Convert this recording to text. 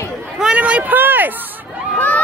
Come on, Emily, push!